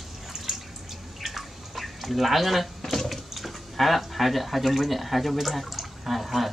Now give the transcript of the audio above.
ឡើងណាហើយហើយហើយជុំវិញហើយជុំវិញហើយហើយ។